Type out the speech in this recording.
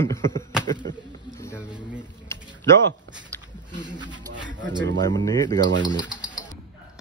Tinggal menit. Yo. Tinggal main menit, tinggal main menit.